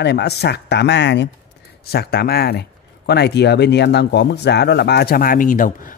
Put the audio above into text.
Này mã sạc 8A nhé. Sạc 8A này. Con này thì bên thì em đang có mức giá đó là 320.000 đồng.